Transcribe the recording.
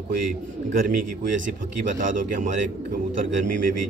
कोई गर्मी की कोई ऐसी फक्की बता दो कि हमारे कबूतर गर्मी में भी।